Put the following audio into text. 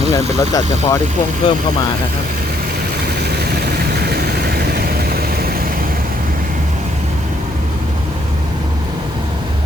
เงินเป็นรถจัดเฉพาะที่พ่วงเพิ่มเข้ามานะครับ